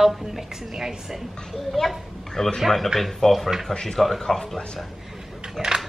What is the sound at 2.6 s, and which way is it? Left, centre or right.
Speech, centre.